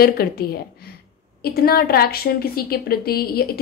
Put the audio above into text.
करती है। इतना अट्रैक्शन किसी के प्रति या।